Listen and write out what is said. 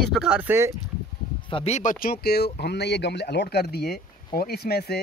इस प्रकार से सभी बच्चों के हमने ये गमले अलॉट कर दिए और इसमें से।